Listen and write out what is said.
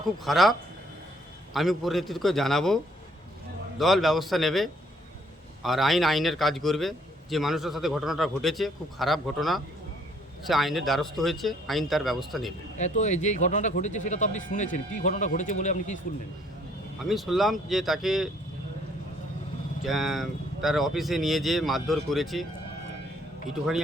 খুব খারাপ। আমি উপর নেতৃত্বকে জানাবো, দল ব্যবস্থা নেবে আর আইন আইনের কাজ করবে। যে মানুষের সাথে ঘটনাটা ঘটেছে, খুব খারাপ ঘটনা, সে আইনের দ্বারস্থ হয়েছে, আইন তার ব্যবস্থা নেবে। এত এই যে ঘটনাটা ঘটেছে সেটা তো আপনি শুনেছেন, কি ঘটনাটা ঘটেছে বলে আপনি কি শুনলেন? আমি শুনলাম যে তাকে তার অফিসে নিয়ে যেয়ে মারধর করেছে, একটুখানি।